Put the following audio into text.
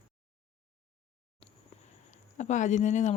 അപ്പോൾ ആദ്യം തന്നെ നമ്മൾ